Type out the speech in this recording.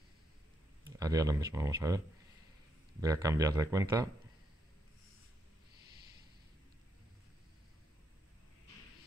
Haría lo mismo, vamos a ver. Voy a cambiar de cuenta.